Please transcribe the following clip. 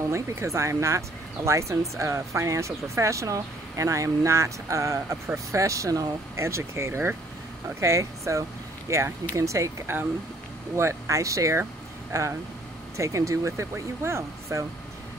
Only because I am not a licensed financial professional and I am not a professional educator. Okay, so yeah, you can take what I share, take and do with it what you will. So.